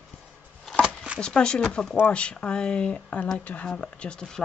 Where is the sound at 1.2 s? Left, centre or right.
Centre.